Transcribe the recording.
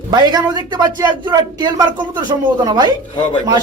ভাই এখানেও দেখতে পাচ্ছি এক জোড়া টেলমার্ক কবুতর সম্ভবত না ভাই? হ্যাঁ ভাই।